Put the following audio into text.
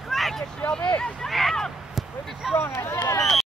Shelby. Way to be strong on it, Shelby.